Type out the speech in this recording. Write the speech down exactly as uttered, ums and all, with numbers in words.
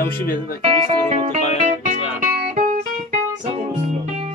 U siebie takie lustro zamontowałem. Samo lustro.